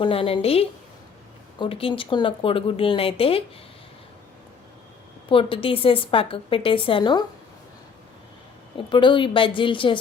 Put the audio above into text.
ఉన్నానండి. ఉడికించుకున్న కోడిగుడ్లను అయితే పొట్టు తీసేసి పక్కకు పెట్టేశాను. ఇప్పుడు ఈ బజ్జీలు.